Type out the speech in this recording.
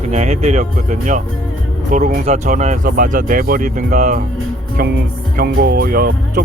그냥 해드렸거든요. 도로공사 전화해서 맞아 내버리든가 경고 옆.